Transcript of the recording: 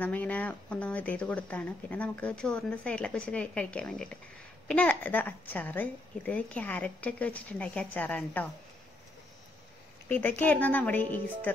നമ്മിങ്ങനെ ഒന്ന് ഇത് ചെയ്ത് കൊടുത്താണ്. പിന്നെ നമുക്ക് ചോറിന്റെ സൈഡിലൊക്കെ വെച്ച് കഴിക്കാൻ വേണ്ടിയിട്ട്. പിന്നെ ഇത് അച്ചാറ്, ഇത് ക്യാരറ്റൊക്കെ വെച്ചിട്ടുണ്ടാക്കിയ അച്ചാറാണ് കേട്ടോ. അപ്പം ഇതൊക്കെയായിരുന്നു നമ്മുടെ ഈസ്റ്റർ.